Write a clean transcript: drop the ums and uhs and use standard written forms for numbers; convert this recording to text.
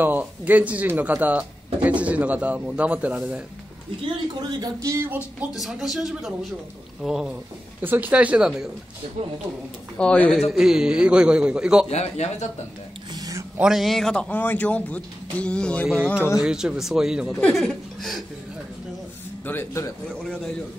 現地人の方はもう黙ってられない。いきなりこれで楽器持って参加し始めたら面白かった。うん、それ期待してたんだけど。いや、これ持とうと思ったんですけど。ああ、いいいいいい、行こう行こう行こう行こう行こう。やめちゃったんで。俺が大丈夫って言えば。いい、今日の YouTube すごいいいのかと思います。どれどれ？俺が大丈夫。